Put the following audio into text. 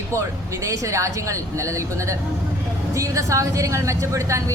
ഇപ്പോൾ വിദേശ രാജ്യങ്ങളിൽ നിലനിൽക്കുന്നത്. ജീവിത സാഹചര്യങ്ങൾ മെച്ചപ്പെടുത്താൻ.